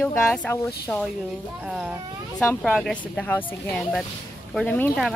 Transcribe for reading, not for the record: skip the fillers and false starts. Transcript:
Guys, I will show you some progress of the house again, but for the meantime,